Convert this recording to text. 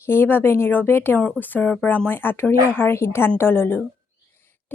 সেইবাবে নীৰৱে তেওঁৰ ওচৰৰ পৰা মই আঁতৰি অহাৰ সিদ্ধান্ত ল'লোঁ।